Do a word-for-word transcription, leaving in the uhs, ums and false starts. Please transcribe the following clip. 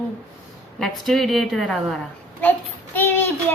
Next video ആയിട്ട് വരാന്ന് പറ. Next video.